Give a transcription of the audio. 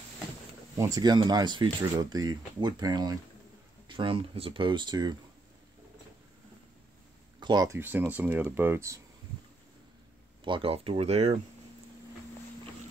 Once again, the nice feature of the wood paneling trim as opposed to cloth you've seen on some of the other boats. Block off door there.